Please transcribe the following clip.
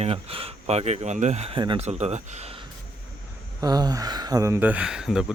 பார்க்க வந்து என்னென்னு சொல்கிறது, அது இந்த.